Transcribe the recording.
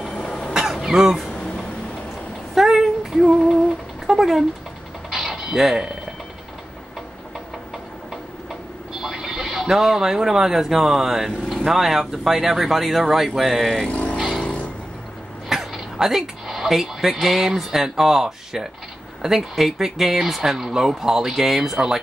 Move. Thank you. Come again. Yeah. No, my Unimaga's gone. Now I have to fight everybody the right way. I think 8-bit games and... oh, shit. I think 8-bit games and low poly games are like